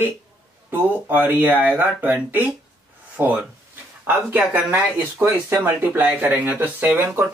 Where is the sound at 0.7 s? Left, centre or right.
Right.